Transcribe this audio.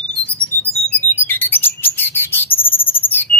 (no speech)